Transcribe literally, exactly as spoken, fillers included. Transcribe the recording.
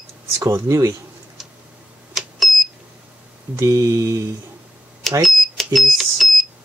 It's called Newee. The type is